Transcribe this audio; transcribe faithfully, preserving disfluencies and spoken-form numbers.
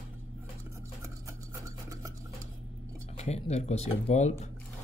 Okay, there goes your bulb.